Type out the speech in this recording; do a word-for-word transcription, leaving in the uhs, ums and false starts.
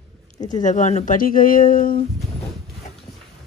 त्यति त गर्नु परिगयो।